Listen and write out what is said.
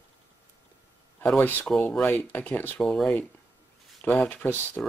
How do I scroll right? I can't scroll right. Do I have to press the